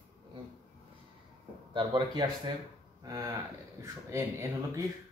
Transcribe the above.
তারপরে কি আসছে? এন, এন হলো কি?